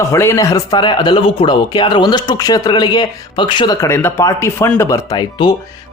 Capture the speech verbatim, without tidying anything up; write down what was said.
ಹೊಳೆಯನ್ನೇ ಹರಿಸ್ತಾರೆ, ಅದೆಲ್ಲವೂ ಕೂಡ ಓಕೆ. ಆದರೆ ಒಂದಷ್ಟು ಕ್ಷೇತ್ರಗಳಿಗೆ ಪಕ್ಷದ ಕಡೆಯಿಂದ ಪಾರ್ಟಿ ಫಂಡ್ ಬರ್ತಾ ಇತ್ತು.